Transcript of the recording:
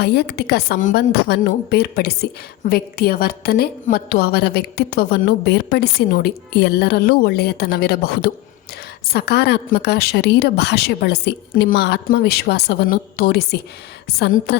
ವೈಯಕ್ತಿಕ ಸಂಬಂಧವನ್ನು ಬೇರ್ಪಡಿಸಿ. ವ್ಯಕ್ತಿಯ ವರ್ತನೆ ಮತ್ತು ಅವರ ವ್ಯಕ್ತಿತ್ವವನ್ನು ಬೇರ್ಪಡಿಸಿ ನೋಡಿ. ಎಲ್ಲರಲ್ಲೂ ಒಳ್ಳೆಯತನವಿರಬಹುದು. ಸಕಾರಾತ್ಮಕ ಶರೀರ ಭಾಷೆ ಬಳಸಿ. ನಿಮ್ಮ ಆತ್ಮವಿಶ್ವಾಸವನ್ನು ತೋರಿಸಿ. ಸಂತ್ರಸ್ತ.